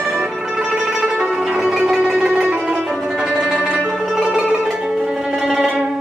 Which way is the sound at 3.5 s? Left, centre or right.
Right.